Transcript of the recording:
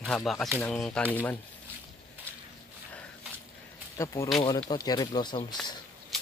Haba kasi ng taniman. Ito puro ano to, cherry blossoms.